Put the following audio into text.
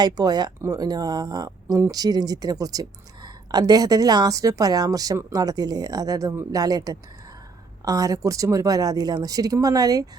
പോയ മുൻഷി രഞ്ജിത്തിനെ കുറിച്ച് അദ്ദേഹത്തിന്റെ ലാസ്റ്റ് പരാമർശം നടത്തിയില്ലേ, അതായത് ലാലേട്ടൻ ആരെക്കുറിച്ചും ഒരു പരാതിയില്ലാന്ന്. ശരിക്കും പറഞ്ഞാൽ.